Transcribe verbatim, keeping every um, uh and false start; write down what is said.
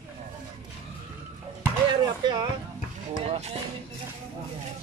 Ay, ari ape ah.